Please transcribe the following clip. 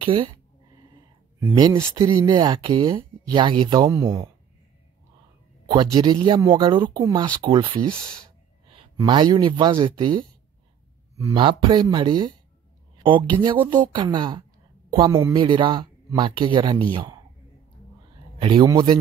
Ministry-inĩ yake ya gĩthomo kwanjĩrĩria mogarũrũku ma school fees, ma university, ma primary o nginya gũthũkana kwa maumĩrĩra ma kĩgeranio. Rĩu mũthenya.